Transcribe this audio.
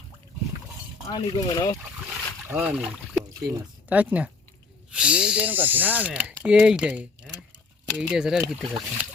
আনি কমে না। হ্যাঁ, আমি কি মাছ? তাই না? এইটাই। এইটাই ছাড়া আর কিনতে পারছি।